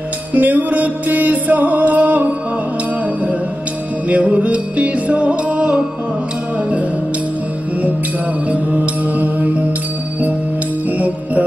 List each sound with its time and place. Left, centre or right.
0.3 s music: right
4.1 s music: right
9.0 s music: right
10.9 s music: right